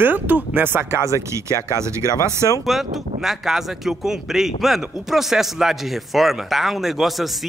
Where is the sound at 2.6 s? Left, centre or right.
Centre.